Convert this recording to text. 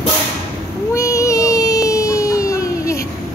Whee!